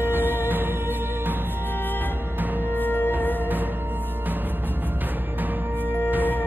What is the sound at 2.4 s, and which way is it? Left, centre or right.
Music, right.